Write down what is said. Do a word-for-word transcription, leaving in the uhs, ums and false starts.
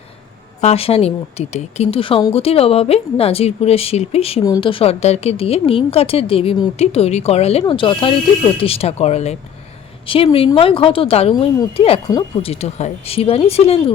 পাষাণী মূর্তিতে। কিন্তু সঙ্গতির অভাবে নাজিরপুরের শিল্পী সীমন্ত সর্দারকে দিয়ে নিম কাঠের দেবী মূর্তি তৈরি করালেন ও যথারীতি প্রতিষ্ঠা করালেন। সে মৃন্ময় ঘট ও দারুময় মূর্তি এখনও পূজিত হয়। শিবানী ছিলেন।